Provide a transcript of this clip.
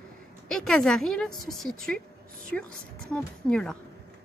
Et Cazaril se situe sur cette montagne-là.